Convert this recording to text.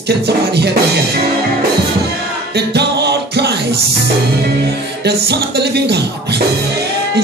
Can somebody help me here? The thou art Christ, the Son of the living God.